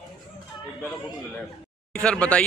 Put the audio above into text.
Sir बताइए।